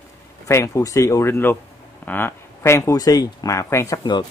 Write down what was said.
Phen Fuji Orin luôn. Đó, khoen Fuji mà khoen sắp ngược.